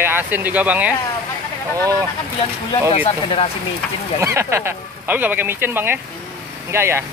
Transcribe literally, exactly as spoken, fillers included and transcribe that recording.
Asin juga Bang ya. Oh. Kan guyon-guyon dasar Oh, gitu. Generasi micin ya gitu. Tapi nggak pakai micin Bang ya? Enggak ya?